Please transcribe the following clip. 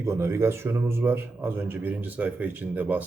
Navigasyonumuz var. Az önce birinci sayfa içinde bahsettiğim.